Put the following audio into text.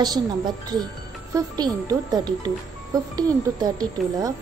Question number 3, 50 into 32. 50 into 32ல.